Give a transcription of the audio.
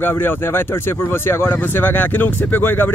Gabriel, né? Vai torcer por você agora, você vai ganhar. Que número que você pegou aí, Gabriel?